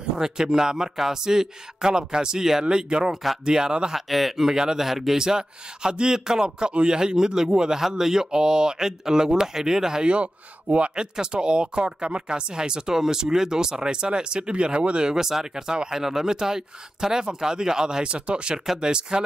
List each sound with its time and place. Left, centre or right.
0.2 s speech: right
3.9 s speech: centre
5.2 s speech: right
8.3 s speech: right
10.0 s a man's voice: right
11.0 s speech: right
15.1 s speech: centre
18.0 s a man's voice: right